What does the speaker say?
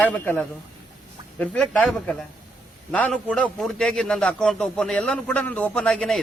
ಆಗ್ಬೇಕಲ್ಲ, ಅದು ರಿಫ್ಲೆಕ್ಟ್ ಆಗ್ಬೇಕಲ್ಲ. ನಾನು ಕೂಡ ಪೂರ್ತಿಯಾಗಿ ನಂದು ಅಕೌಂಟ್ ಓಪನ್, ಎಲ್ಲಾನು ಕೂಡ ನಂದು ಓಪನ್ ಆಗಿನೇ.